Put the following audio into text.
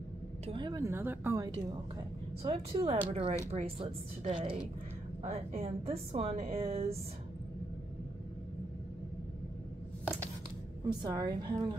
Do I have another? Oh, I do. Okay. So I have two Labradorite bracelets today. And this one is, I'm sorry, I'm having a